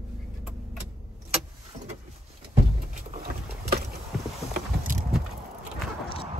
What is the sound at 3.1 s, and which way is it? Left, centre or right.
Vehicle, right.